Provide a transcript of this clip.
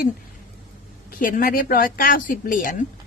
เขียนมาเรียบร้อย90เหรียญ